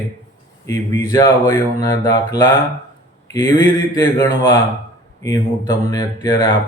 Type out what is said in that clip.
એ બીજા અવયવના દાખલા કેવી રીતે ગણવા એ હું તમને અત્યારે.